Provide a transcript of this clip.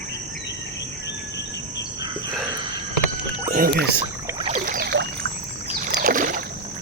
Ayan guys.